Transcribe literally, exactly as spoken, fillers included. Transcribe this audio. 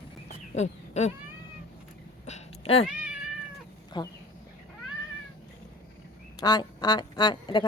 উম, উম, আহ, খা। আয় আয় আয়, দেখা।